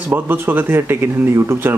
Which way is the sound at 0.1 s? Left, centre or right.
Right.